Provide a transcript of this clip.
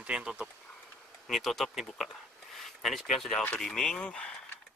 Itu yang tutup. Ini tutup, ini buka. Nah, ini spion sudah auto dimming.